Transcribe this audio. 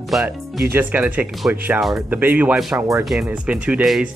But you just got to take a quick shower. The baby wipes aren't working. It's been 2 days.